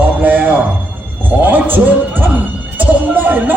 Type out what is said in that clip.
ร้อมแล้ว ขอเชิญท่านชมได้ณ